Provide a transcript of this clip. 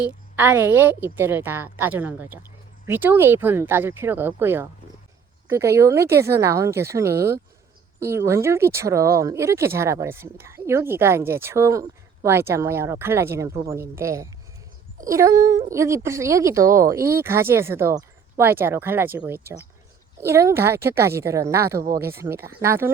아래에 잎들을 다 따주는 거죠. 위쪽에 잎은 따줄 필요가 없고요. 그러니까 요 밑에서 나온 겨순이 이 원줄기처럼 이렇게 자라버렸습니다. 여기가 이제 처음 Y자 모양으로 갈라지는 부분인데, 이런 여기 벌써 여기도 이 가지에서도 Y자로 갈라지고 있죠. 이런 곁가지들은 놔둬 보겠습니다. 놔두는.